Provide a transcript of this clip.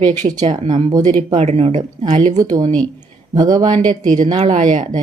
അപേക്ഷിച്ച നമ്പൂതിരിപ്പാടിനോട് അലിവ് തോന്നി ഭഗവാന്റെ തിരുനാളായ